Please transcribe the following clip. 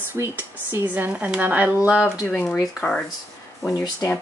Sweet season, and then I love doing wreath cards when you're stamping.